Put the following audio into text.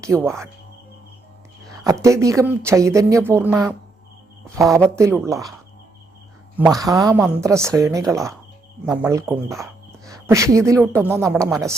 ക്കുവാൻ അത്യധികം ചൈതന്യപൂർണ ഭാവത്തിലുള്ള മഹാമന്ത്രശ്രേണികളാണ് നമ്മൾക്കുണ്ട്. പക്ഷെ ഇതിലോട്ടൊന്നും നമ്മുടെ മനസ്സ്.